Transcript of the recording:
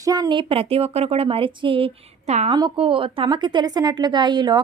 విషయాన్ని ప్రతి ఒక్కరు కూడా మరిచి తమకి తెలిసినట్లుగా ఈ.